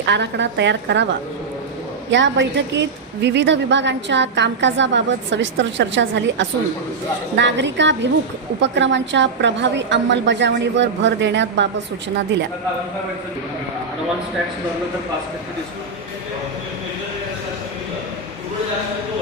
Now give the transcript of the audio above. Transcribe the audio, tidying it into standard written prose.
आराखडा तयार करावा. या बैठकीत विविध विभागांच्या कामकाजाबाबत सविस्तर चर्चा झाली असून नागरिकाभिमुख उपक्रमांच्या प्रभावी अंमलबजावणीवर भर देण्याबाबत सूचना दिल्या. ॲडव्हान्स टॅक्स भरलं तर 5% डिस्काउंट.